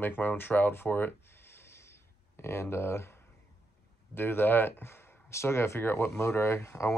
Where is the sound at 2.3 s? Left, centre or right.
Left.